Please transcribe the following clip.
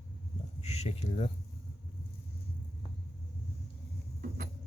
Şu şekilde.